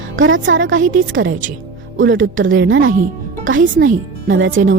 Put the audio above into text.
घरात सारं काही तीच करायची. उलट उत्तर देणं नाही, काहीच नाही. नव्याचे नऊ.